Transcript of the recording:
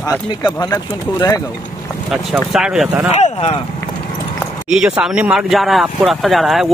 आदमी का भनक सुन के रहेगा वो। अच्छा, साइड हो जाता है ना। हाँ। ये जो सामने मार्ग जा रहा है, आपको रास्ता जा रहा है, वो।